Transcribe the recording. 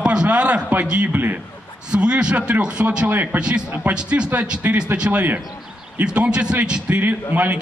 Пожарах погибли свыше 300 человек, почти что 400 человек. И в том числе 4 маленьких.